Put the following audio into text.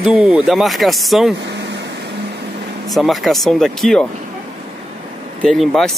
Da marcação, essa marcação daqui, ó, até ali embaixo.